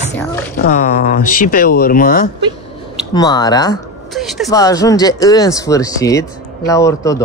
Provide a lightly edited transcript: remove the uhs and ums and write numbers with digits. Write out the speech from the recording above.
Ah, și pe urmă, Mara va ajunge în sfârșit la ortodont.